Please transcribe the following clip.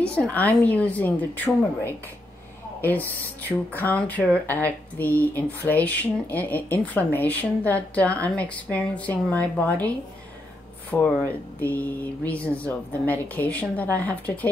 Reason I'm using the turmeric is to counteract the inflammation that I'm experiencing in my body for the reasons of the medication that I have to take.